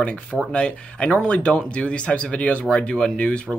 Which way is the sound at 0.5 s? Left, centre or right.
Left.